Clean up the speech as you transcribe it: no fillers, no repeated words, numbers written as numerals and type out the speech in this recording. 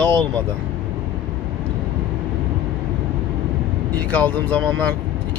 Olmadı. İlk aldığım zamanlar.